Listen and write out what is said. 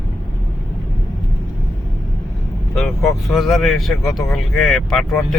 তো কক্সবাজারে এসে গতকালকে পার্ট 1টা।